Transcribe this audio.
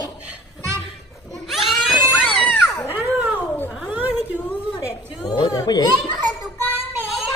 Wow, thấy chưa, đẹp chưa? Ủa, đẹp quá vậy? Có hình tụi con nè.